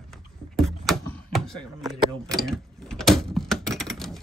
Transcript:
One second, let me get it open here.